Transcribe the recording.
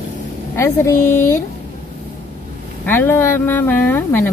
Azrin. Halo Mama, mana?